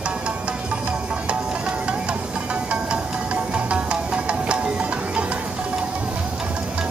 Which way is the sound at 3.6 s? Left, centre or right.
Right.